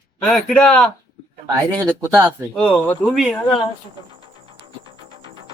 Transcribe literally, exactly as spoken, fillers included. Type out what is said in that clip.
হ্যাঁ, কিডা? বাইরে এসে কোথা আছে? ও তুমি?